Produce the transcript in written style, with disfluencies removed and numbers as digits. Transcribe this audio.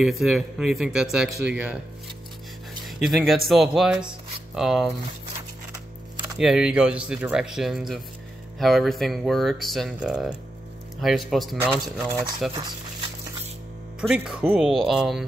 What do you think that's actually, you think that still applies? Yeah, here you go, just the directions of how everything works and how you're supposed to mount it and all that stuff. It's pretty cool.